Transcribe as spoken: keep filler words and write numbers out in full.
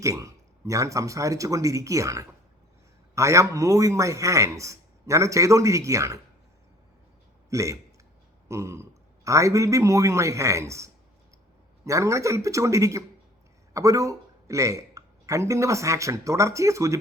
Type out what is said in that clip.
ഞാൻ സംസാരിച്ചു കൊണ്ടിരിക്കുകയാണ്. I am moving my hands. ഞാനത് ചെയ്തുകൊണ്ടിരിക്കുകയാണ്, അല്ലേ? I will be moving my hands. ഞാനിങ്ങനെ ചലിപ്പിച്ചുകൊണ്ടിരിക്കും. അപ്പോൾ ഒരു, അല്ലേ, കണ്ടിന്യൂസ് ആക്ഷൻ, തുടർച്ചയെ സൂചിപ്പിക്കുന്ന.